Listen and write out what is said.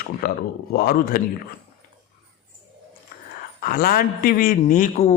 చేసుకుంటారో వారు ధన్యులు. అలాంటివి నీకు.